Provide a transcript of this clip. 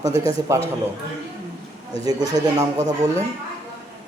আপনাদের কাছে পাঠালো, ওই যে গোসাইদের নাম কথা বললেন।